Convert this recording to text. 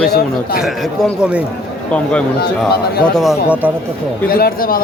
বেশি মনে হচ্ছে? কম কমই। কম কম মনে হচ্ছে। গতবার তো কম। কিন্তু।